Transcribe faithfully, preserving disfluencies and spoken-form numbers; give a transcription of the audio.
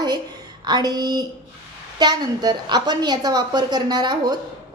आहे आणि त्यानंतर आपण याचा वापर करणार आहोत.